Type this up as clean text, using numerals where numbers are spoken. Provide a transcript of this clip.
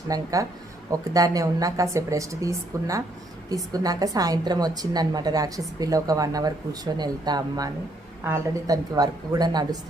ఒకదాన్నే ఉన్నా, కాసేపు రెస్ట్ తీసుకున్నాక సాయంత్రం వచ్చిందనమాట రాక్షసి పిల్ల. ఒక 1 అవర్ కూర్చొని వెళ్తా అమ్మ అని. ఆల్రెడీ తనకి వర్క్ కూడా నడుస్తుంది.